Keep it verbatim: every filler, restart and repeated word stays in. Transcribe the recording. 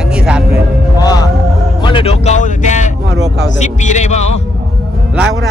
อีสานเลย อ๋อมรดกเก่าตั้งแต่ มรดกเก่า สิบปีได้บ่ หลายกว่า